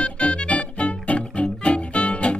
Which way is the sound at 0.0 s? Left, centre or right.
Left.